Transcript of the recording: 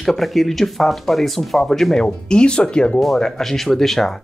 Para que ele de fato pareça um fava de mel. Isso aqui agora a gente vai deixar.